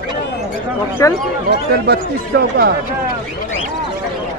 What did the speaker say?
Cocktail? Cocktail 3200 का।